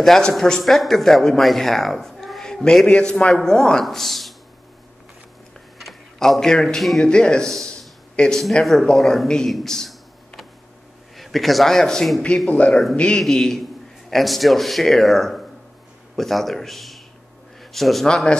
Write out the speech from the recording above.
That's a perspective that we might have. Maybe it's my wants. I'll guarantee you this, it's never about our needs. Because I have seen people that are needy and still share with others. So it's not